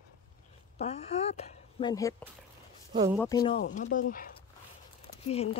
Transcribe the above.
ป๊าด แม่นเห็ดเผิ้งบ่พี่น้อง มาเบิ่ง ที่เห็น